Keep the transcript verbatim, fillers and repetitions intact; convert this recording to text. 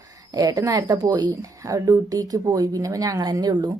ഏട്ടൻ നേരത്തെ പോയി, ഡ്യൂട്ടിക്ക് പോയി. പിന്നെ ഞങ്ങൾ തന്നെ ഉള്ളൂ.